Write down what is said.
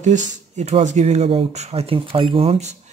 This, it was giving about, I think, 5 ohms.